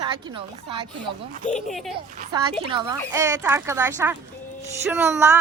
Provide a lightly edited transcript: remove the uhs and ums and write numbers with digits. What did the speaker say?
Sakin olun, sakin olun. Sakin olun. Evet arkadaşlar. Şununla.